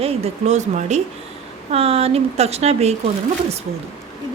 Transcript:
ಇದು ಕ್ಲೋಸ್ ಮಾಡಿ ನಿಮ್ಗೆ ತಕ್ಷಣ ಬೇಕು ಅಂದ್ರೂ ಬಳಸ್ಬೋದು.